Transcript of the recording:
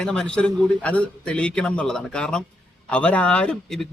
മനുഷ്യരും കൂടി അത് തെളിയിക്കണം എന്നുള്ളതാണ്. കാരണം അവരാരും ഈ ബിഗ്